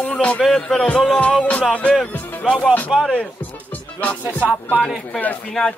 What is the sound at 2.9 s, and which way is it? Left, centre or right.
Speech, centre.